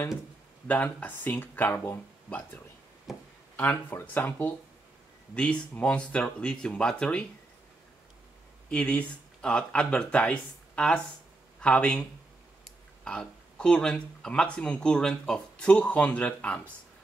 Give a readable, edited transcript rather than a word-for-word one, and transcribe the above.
Than a zinc carbon battery. And for example, this Monster lithium battery, it is advertised as having a maximum current of 200 amps.